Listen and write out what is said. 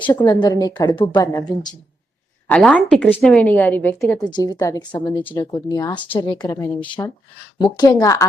ప్రేక్షకులందరినీ కడుపుబ్బా నవ్వించింది. అలాంటి కృష్ణవేణి గారి వ్యక్తిగత జీవితానికి సంబంధించిన కొన్ని ఆశ్చర్యకరమైన విషయాలు, ముఖ్యంగా.